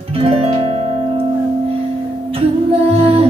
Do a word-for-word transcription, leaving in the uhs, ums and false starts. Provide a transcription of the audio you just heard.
Good night.